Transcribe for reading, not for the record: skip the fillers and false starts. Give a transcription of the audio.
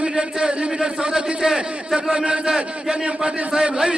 Limited सवदत्तीचे general manager NM. Patil Saheb live.